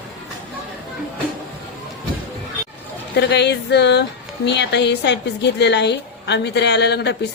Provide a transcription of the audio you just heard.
तर गाईज, मी आता हे साईड पीस घेतलेला आहे. आम्ही तर याला लंगडा पीस.